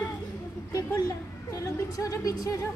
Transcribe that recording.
देखो, चलो पीछे हो जाओ, पीछे हो जाओ।